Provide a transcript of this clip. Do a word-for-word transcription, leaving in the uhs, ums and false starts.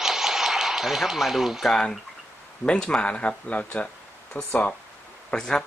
ตอนนี้ครับมาดูการ benchmark นะครับ เราจะทดสอบประสิทธิภาพ